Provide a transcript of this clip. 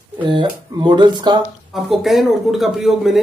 Models का। आपको can और कुड का प्रयोग मैंने।